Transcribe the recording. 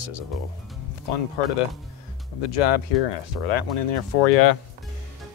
This is a little fun part of the job here. I'm gonna throw that one in there for you.